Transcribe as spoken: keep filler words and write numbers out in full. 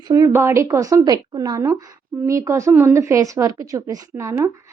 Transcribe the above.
Full body కోసం పెట్టుకున్నాను. మీకోసం ముందు ఫేస్ వరకు చూపిస్తున్నాను.